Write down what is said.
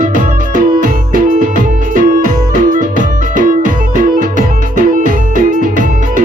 (no speech)